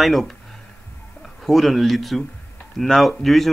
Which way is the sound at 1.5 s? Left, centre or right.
Centre.